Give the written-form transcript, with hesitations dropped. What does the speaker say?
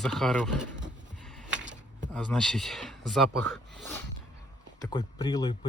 Захаров. А значить, запах такой прілої.